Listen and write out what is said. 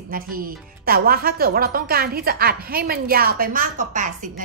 นาที แต่ว่าถ้าเกิดว่าเราต้องการที่จะอัดให้มันยาวไปมากกว่า 80 นา